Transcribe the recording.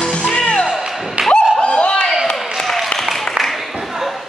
2, 1.